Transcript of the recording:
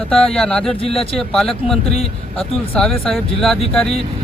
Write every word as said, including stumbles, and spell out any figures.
तथा या नांदेड जिल्ह्याचे पालकमंत्री अतुल सावे साहेब, जिल्हाधिकारी.